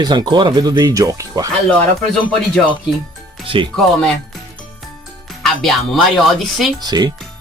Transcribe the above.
Ancora vedo dei giochi qua. Allora, ho preso un po' di giochi. Sì. Come? Abbiamo Mario Odyssey. Sì.